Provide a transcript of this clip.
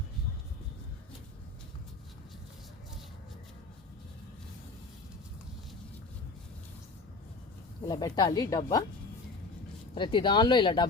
ఇలా పెట్టాలి డబ్బా. ప్రతి దానిలో ఇలా డబ్బా.